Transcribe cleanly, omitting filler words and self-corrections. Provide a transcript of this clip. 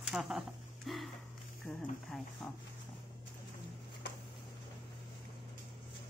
哈哈，割很开哈。